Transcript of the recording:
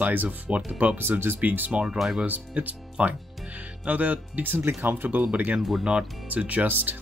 Size of what the purpose of just being small drivers, it's fine. Now they're decently comfortable, but again would not suggest.